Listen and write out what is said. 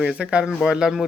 গেছে, কারণ ব্রয়লার।